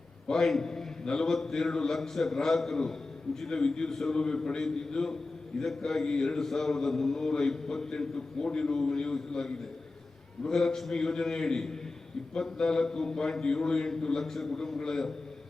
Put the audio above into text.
.42 ಲಕ್ಷ ಗ್ರಾಹಕರು ಉಚಿತ ವಿದ್ಯುತ್ ಸೌಲಭ್ಯ ಪಡೆಯುತ್ತಿದ್ದು, ಇದಕ್ಕಾಗಿ 2328 ಕೋಟಿ ರು ವಿನಿಯೋಗಿಸಲಾಗಿದೆ. ಗೃಹಲಕ್ಷ್ಮಿ ಯೋಜನೆಯಡಿ 24.78 ಲಕ್ಷ ಕುಟುಂಬಗಳ.